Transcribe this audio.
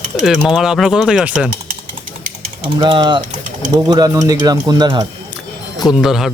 মামারা আপনারা কোথা থেকে আসছেন? আমরা বগুড়া নন্দীগ্রাম কুন্দারহাট। কুন্দারহাট।